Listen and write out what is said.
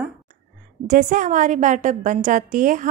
जैसे हमारी बैटर बन जाती है,